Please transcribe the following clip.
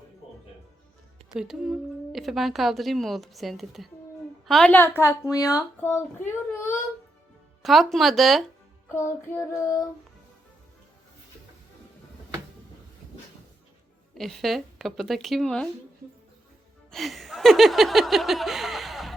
Duydun mu? Efe, ben kaldırayım mı oğlum seni dedi. Hala kalkmıyor. Kalkıyorum. Kalkmadı. Kalkıyorum. Efe, kapıda kim var?